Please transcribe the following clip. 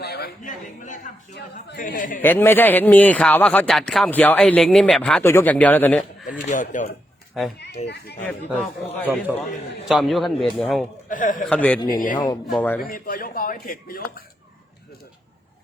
เห็นไม่ใช่เห็นมีข่าวว่าเขาจัดข้ามเขียวไอ้เหล็กนี่แบบหาตัวยกอย่างเดียวแล้วตอนนี้ มันเดียวเจ้า ไอ้ ซ้อมซ้อมซ้อมอยู่ขั้นเวทเนี่ยเฮา ขั้นเวทนี่เฮาบ่ไหวแล้ว มีตัวยกเอาไอ้เทคไปยก